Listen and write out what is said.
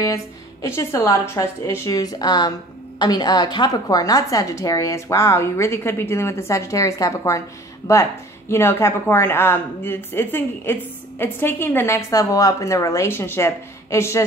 It's just a lot of trust issues. Capricorn, not Sagittarius. Wow, you really could be dealing with the Sagittarius, Capricorn. But, you know, Capricorn, it's taking the next level up in the relationship. It's just